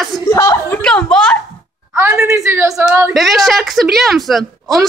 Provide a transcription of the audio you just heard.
Ya Furkan var. Anneni seviyorsan al. Bebek şarkısı biliyor musun? Onu